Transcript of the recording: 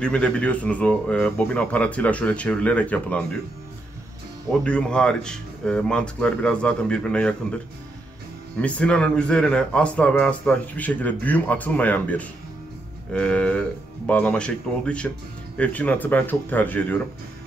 Düğümü de biliyorsunuz, o bobin aparatıyla şöyle çevrilerek yapılan düğüm. O düğüm hariç mantıkları biraz zaten birbirine yakındır. Misinanın üzerine asla ve asla hiçbir şekilde düğüm atılmayan bir bağlama şekli olduğu için FG Knot'ı ben çok tercih ediyorum.